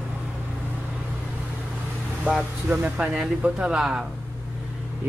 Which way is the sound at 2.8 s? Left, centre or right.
Centre.